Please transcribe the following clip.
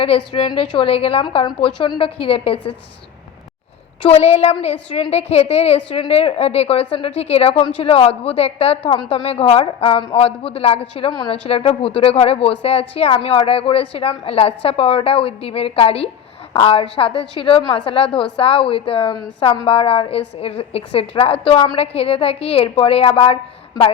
রেস্টুরেন্টে চলে গেলাম, কারণ প্রচণ্ড খিদে পেয়েছে। চলে এলাম রেস্টুরেন্টে খেতে। রেস্টুরেন্টের ডেকোরেশনটা ঠিক এরকম ছিল, অদ্ভুত একটা থমথমে ঘর, অদ্ভুত লাগছিল, মনে হচ্ছিলো একটা ভুতুড়ে ঘরে বসে আছি। আমি অর্ডার করেছিলাম লাচ্ছা পরোটা উইথ ডিমের কারি, আর সাথে ছিল masala dosa with sambar R etcetera. তো আমরা খেতে থাকি। এরপরে আবার।